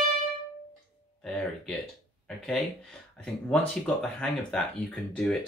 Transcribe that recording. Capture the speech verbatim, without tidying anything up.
Very good. Okay, I think once you've got the hang of that, you can do it.